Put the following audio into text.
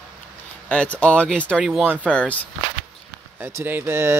It's August 31 first. Today